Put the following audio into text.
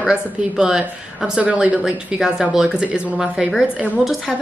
Recipe, but I'm still gonna leave it linked for you guys down below because it is one of my favorites, and we'll just have